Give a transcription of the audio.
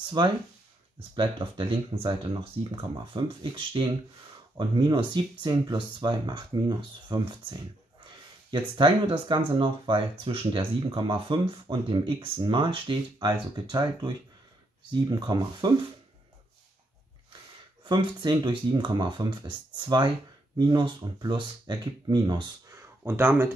2. Es bleibt auf der linken Seite noch 7,5x stehen. Und minus 17 plus 2 macht minus 15. Jetzt teilen wir das Ganze noch, weil zwischen der 7,5 und dem x ein Mal steht, also geteilt durch 7,5. 15 durch 7,5 ist 2, Minus und Plus ergibt Minus. Und damit